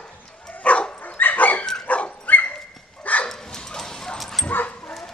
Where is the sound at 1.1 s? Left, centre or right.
Left.